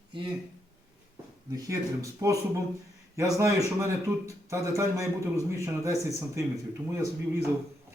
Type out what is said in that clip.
І нехитрим способом. Я знаю, що в мене тут та деталь має бути розміщена 10 см, тому я собі врізав.